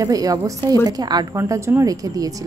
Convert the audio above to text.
যাবে এই অবস্থায় এটাকে 8 ঘন্টার জন্য রেখে দিয়েছিলাম।